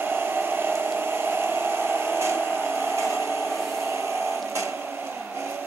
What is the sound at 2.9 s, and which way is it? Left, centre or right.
Hair dryer, right.